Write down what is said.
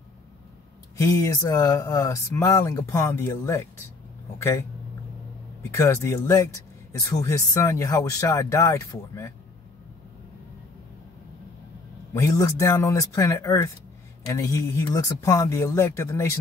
He is smiling upon the elect, okay? Because the elect is who his son Yahawashi died for, man. When he looks down on this planet Earth and he looks upon the elect of the nation